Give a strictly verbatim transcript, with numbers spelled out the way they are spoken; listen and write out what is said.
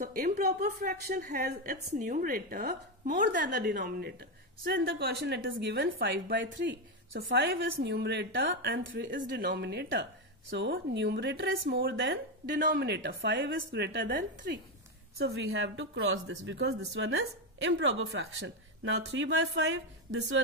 So improper fraction has its numerator more than the denominator. So in the question it is given five by three. So five is numerator and three is denominator. So numerator is more than denominator. five is greater than three. So we have to cross this because this one is improper fraction. Now three by five, this one